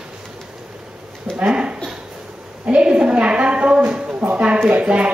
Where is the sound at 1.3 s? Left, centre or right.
Right.